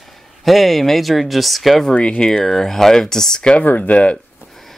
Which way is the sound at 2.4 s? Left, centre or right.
Centre.